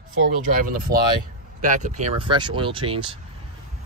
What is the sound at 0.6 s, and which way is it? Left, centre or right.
Speech, right.